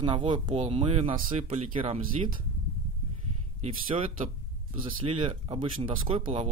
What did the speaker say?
Черновой пол мы насыпали керамзит и все это застелили обычной доской половой.